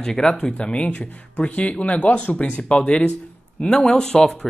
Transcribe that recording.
Gratuitamente, porque o negócio principal deles não é o software.